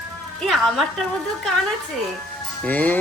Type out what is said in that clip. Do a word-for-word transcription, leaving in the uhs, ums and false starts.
এই আমারটার মধ্যেও কান আছে। এ।